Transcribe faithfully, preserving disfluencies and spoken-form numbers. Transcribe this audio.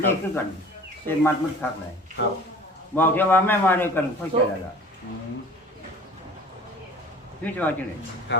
เลขคือกันเป็นมัดมันคักเลย ครับ บอกแค่ว่าไม่มาด้วยกันเข้าใจแล้วล่ะ อืม คือจะว่าจังได ครับ